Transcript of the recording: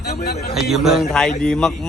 ให้ยืมด้วย เมืองไทยดีม